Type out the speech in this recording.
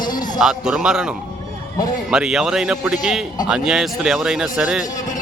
ఆ దుర్మరణం మరి ఎవరైనప్పటికీ అన్యాయస్తులు ఎవరైనా సరే.